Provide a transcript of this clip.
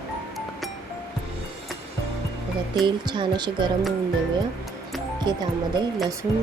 आता तेल छान असे गरम होऊन देऊया की त्यामध्ये लसूण.